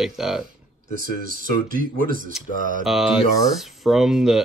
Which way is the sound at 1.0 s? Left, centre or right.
Right.